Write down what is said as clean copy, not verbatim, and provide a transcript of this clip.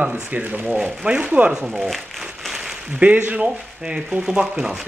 なんですけれども、よくあるそのベージュの、トートバッグなんです。